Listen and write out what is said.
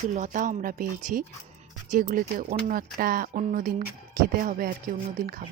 লতাও আমরা পেয়েছি, যেগুলোকে অন্য দিন খেতে হবে আর কি, অন্য দিন খাবো।